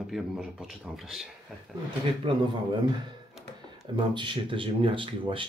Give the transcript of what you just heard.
Napijemy, może poczytam wreszcie. No, tak jak planowałem, mam dzisiaj te ziemniaczki właśnie.